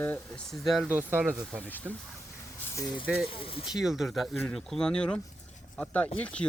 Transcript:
Siz değerli dostlarla da tanıştım. Ve 2 yıldır da ürünü kullanıyorum. Hatta ilk yıl